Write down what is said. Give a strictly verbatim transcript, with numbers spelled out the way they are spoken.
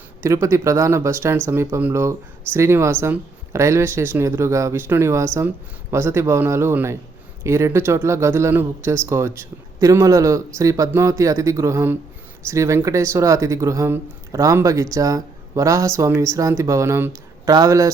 తిరుపతి ప్రధాన బస్టాండ్ సమీపంలో Srinivasam, railway station ఎదురుగా విష్ణు నివాసం వసతి భవనాలు ఉన్నాయి. ఈ రెండు చోట్ల గదులను బుక్ చేసుకోవచ్చు. తిరుమలలో శ్రీ పద్మావతి అతిథి గృహం, శ్రీ వెంకటేశ్వర అతిథి గృహం, రామ్ బగీచా, వరాహస్వామి విశ్రాంతి భవనం, ట్రావెలర్స్.